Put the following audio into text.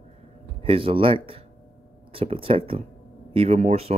his elect to protect them, even more so.